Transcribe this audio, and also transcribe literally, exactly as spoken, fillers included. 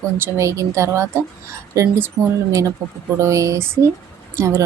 కొంచెం వేగిన తర్వాత రెండు స్పూన్లు మినపప్పు కూడా వేసి అవి.